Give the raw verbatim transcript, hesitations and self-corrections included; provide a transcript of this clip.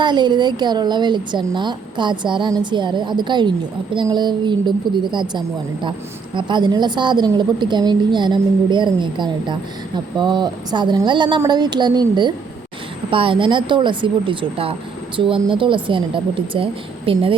തലയിൽ തേക്കാറുള്ള വെളിച്ചെണ്ണ കാച്ചാറാണ് ചെയ്യാറ്. അത് കഴിഞ്ഞു. അപ്പോൾ ഞങ്ങൾ വീണ്ടും പുതിയത് കാച്ചാൻ പോവാണ് കേട്ടോ. അപ്പോൾ അതിനുള്ള സാധനങ്ങൾ പൊട്ടിക്കാൻ വേണ്ടി ഞാനും അമ്മയും കൂടി ഇറങ്ങിയേക്കാണ് കേട്ടോ. അപ്പോൾ സാധനങ്ങളെല്ലാം നമ്മുടെ വീട്ടിൽ തന്നെ ഉണ്ട്. അപ്പോൾ ആദ്യം തന്നെ തുളസി പൊട്ടിച്ചു കേട്ടോ. ചുവന്ന തുളസിയാണ് കേട്ടോ പൊട്ടിച്ചത്. പിന്നെ.